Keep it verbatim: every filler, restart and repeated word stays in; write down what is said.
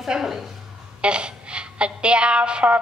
Family? Yes, uh, there are four.